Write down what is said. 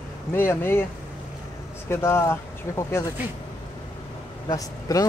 66. Isso aqui é da... Deixa eu ver qual que é essa aqui. Das Trans.